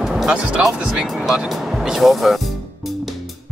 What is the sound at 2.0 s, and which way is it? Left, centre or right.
Speech, centre.